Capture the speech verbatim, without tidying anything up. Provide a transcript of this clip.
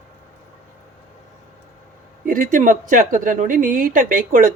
ಈ ರೀತಿ ಮಗ್ಚಿ ಹಾಕಿದ್ರೆ ನೋಡಿ ನೀಟಾಗಿ ಬೇಯ್ಕೊಳ್ಳುತ್ತೆ.